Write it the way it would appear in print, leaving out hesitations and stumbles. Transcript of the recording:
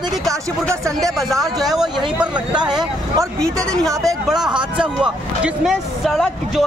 कि काशीपुर का संडे बाजार जो है वो यहीं पर लगता है और बीते दिन यहाँ पे एक बड़ा हादसा हुआ जिसमें सड़क जो